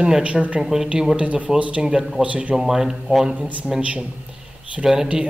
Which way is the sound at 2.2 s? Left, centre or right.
Right.